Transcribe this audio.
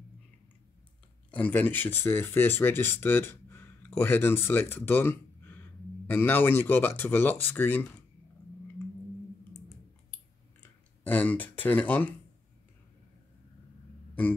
And then it should say face registered. Go ahead and select done. And now when you go back to the lock screen and turn it on, and